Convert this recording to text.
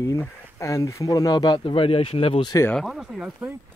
And from what I know about the radiation levels here, Honestly, I think.